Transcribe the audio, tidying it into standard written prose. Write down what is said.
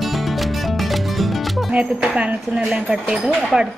നേരത്തെ പാനൽസിനെല്ലാം കട്ട് ചെയ്തു. അപ്പോൾ അടുത്ത